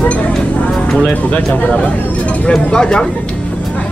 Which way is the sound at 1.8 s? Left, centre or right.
Left.